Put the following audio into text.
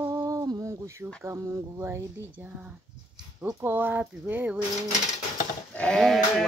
Oh, Mungu shuka, Mungu wa Elija, uko wapi wewe? Mungu.